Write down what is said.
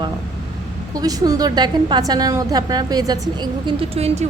খুবই সুন্দর দেখেন, 5 আনার মধ্যে আপনারা পেয়ে যাচ্ছেন। এগুলো কিন্তু 20।